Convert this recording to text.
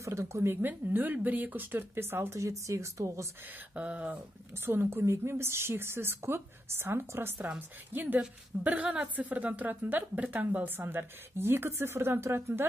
Цифрдың көмегімен 0, 1, 2, 3, 4, 5, 6, 7, 8, 9, соның көмегімен біз шексіз көп сан құрастырамыз. Енді бір ғана цифрдан тұратындар бір таңбалы сандар, екі цифрдан тұратындар.